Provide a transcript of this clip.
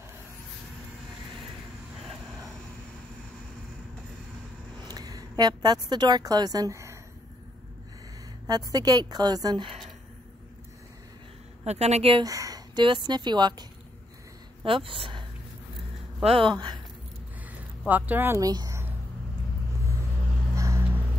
Yep, that's the door closing. That's the gate closing. I'm gonna do a sniffy walk. Oops. Whoa. Walked around me.